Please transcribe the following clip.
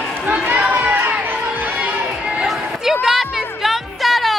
You got this, don't settle.